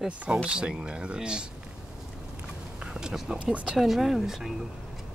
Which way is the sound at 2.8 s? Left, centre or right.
Centre.